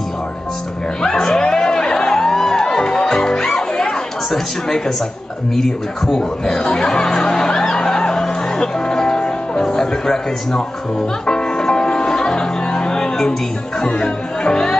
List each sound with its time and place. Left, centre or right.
1.0 s music: centre
9.6 s speech: centre
11.2 s music: centre
13.7 s speech: centre